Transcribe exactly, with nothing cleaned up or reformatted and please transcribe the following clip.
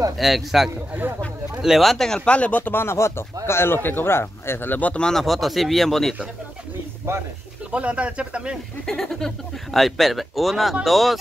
Exacto. Levanten el pan, les voy a tomar una foto. Los que cobraron. Eso, les voy a tomar una foto así bien bonito. ¿Lo puedo levantar el chepe también? Ay, espera, una, dos.